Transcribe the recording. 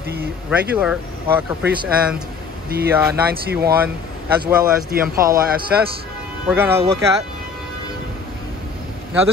The regular Caprice and the 9C1, as well as the Impala SS, we're gonna look at. Now this